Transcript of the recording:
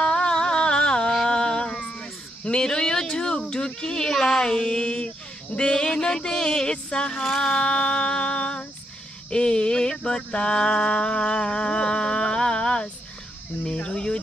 मेरो यो ढुकढुकीलाई then they साहस, ए बतास मेरो यो।